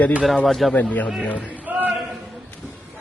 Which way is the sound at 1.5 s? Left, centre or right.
Right.